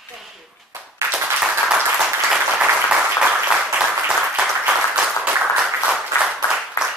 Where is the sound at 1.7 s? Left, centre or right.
Centre.